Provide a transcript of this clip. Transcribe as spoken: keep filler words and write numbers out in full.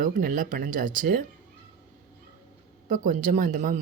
அளவுக்கு நல்லா பிணைஞ்சாச்சு. இப்போ கொஞ்சமாக இந்த மாதிரி.